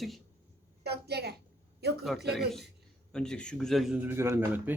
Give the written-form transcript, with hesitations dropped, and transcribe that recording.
Göklere. Yok göklere. Dörtlere geçtik. Öncelikle şu güzel yüzünüzü bir görelim Mehmet Bey.